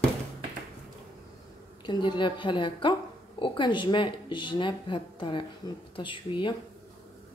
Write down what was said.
كندير لها بحال هكا وكنجمع الجناب بهذه الطريقة، نبطها شوية.